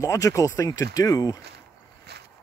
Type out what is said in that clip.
Logical thing to do.